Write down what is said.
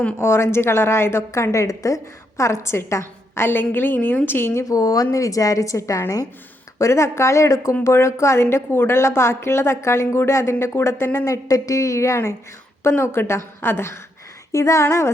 Orange കളറായതൊക്കെ കണ്ടെടുത്ത് പറിച്ചിട്ടാ, അല്ലെങ്കിൽ ഇനിയും ചീഞ്ഞ് പോവെന്ന് വിചാരിച്ചിട്ടാണ്. ഒരു തക്കാളി എടുക്കുമ്പോഴേക്കും അതിന്റെ കൂടെയുള്ള ബാക്കിയുള്ള തക്കാളിയും കൂടി അതിന്റെ കൂടെ തന്നെ നെട്ടറ്റ് വീഴാണ്. ഇപ്പം നോക്കട്ടോ, അതാ ഇതാണ് അവസ്ഥ.